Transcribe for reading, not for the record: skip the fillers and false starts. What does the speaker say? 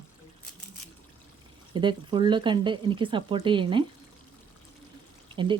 ഇത് ഫുള്ള് കണ്ട് എനിക്ക് സപ്പോർട്ട് ചെയ്യണേ. എന്റെ.